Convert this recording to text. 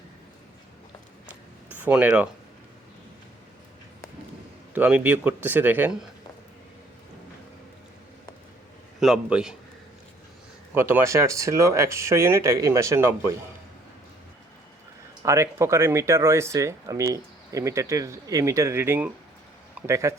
15। তো আমি বিয়োগ করতেছি, দেখেন 90। গত মাসে আসছিল 100 ইউনিট, এই মাসে 90। আরেক প্রকারের মিটার রয়েছে, আমি এই মিটারের রিডিং দেখাচ্ছি।